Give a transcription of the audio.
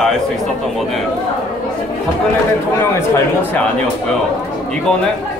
알 수 있었던 거는 박근혜 대통령의 잘못이 아니었고요. 이거는